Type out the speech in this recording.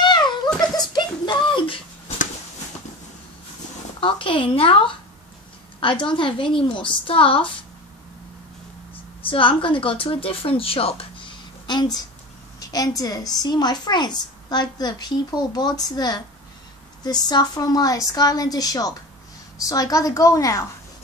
Look at this big bag. Okay, now I don't have any more stuff. So I'm gonna go to a different shop and see my friends. Like the people bought the stuff from my Skylander shop. So I gotta go now.